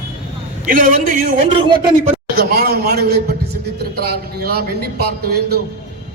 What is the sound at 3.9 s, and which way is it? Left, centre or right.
A man's voice, right.